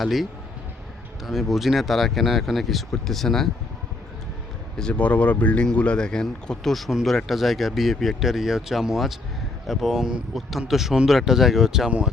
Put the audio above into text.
খালি। তো আমি বুঝি না তারা কেন এখানে কিছু করতেছে না। এই যে বড় বড় বিল্ডিংগুলো দেখেন, কত সুন্দর একটা জায়গা, বিএপি একটা এরিয়া হচ্ছে আমওয়াজ, এবং অত্যন্ত সুন্দর একটা জায়গা হচ্ছে আমওয়াজ।